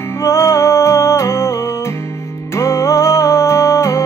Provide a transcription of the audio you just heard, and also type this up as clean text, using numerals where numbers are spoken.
वो।